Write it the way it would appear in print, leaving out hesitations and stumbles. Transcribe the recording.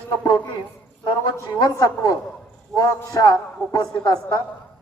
Protein, सर्व जीवनसत्व व क्षार उपस्थित असतात.